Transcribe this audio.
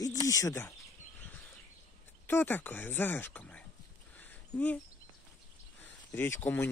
Иди сюда. Кто такая, заюшка моя? Не. Речку мы.